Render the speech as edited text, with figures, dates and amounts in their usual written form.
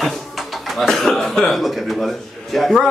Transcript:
Good luck, everybody. Jack.